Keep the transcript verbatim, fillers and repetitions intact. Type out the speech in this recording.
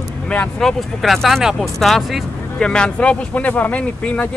Με ανθρώπους που κρατάνε αποστάσεις και με ανθρώπους που είναι βαμμένοι πίνακες.